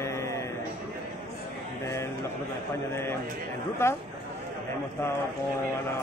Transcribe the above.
De los Campeonatos de España en ruta. Hemos estado con Ana.